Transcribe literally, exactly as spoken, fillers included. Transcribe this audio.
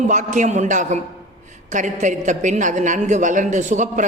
பாக்கியம் உண்டாகும். கருத்தரித்த பின் அது நன்கு வளர்ந்து சுகப்பிர.